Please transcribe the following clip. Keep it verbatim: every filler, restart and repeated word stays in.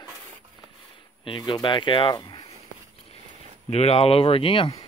And you go back out, do it all over again.